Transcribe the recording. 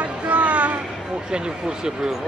Да. Ох, я не в курсе был.